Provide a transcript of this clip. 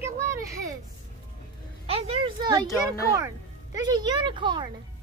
Lettuce. And there's a unicorn. There's a unicorn.